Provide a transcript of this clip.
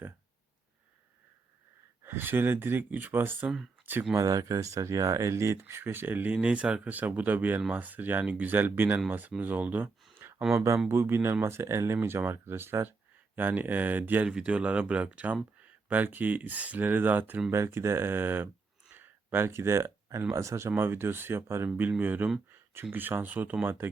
Şöyle direkt 3 bastım. Çıkmadı arkadaşlar ya. 50 75 50. Neyse arkadaşlar, bu da bir elmastır. Yani güzel 1000 elmasımız oldu. Ama ben bu 1000 elması ellemeyeceğim arkadaşlar. Yani diğer videolara bırakacağım. Belki sizlere dağıtırım. Belki de elmas harcama videosu yaparım, bilmiyorum. Çünkü şanslı otomatik.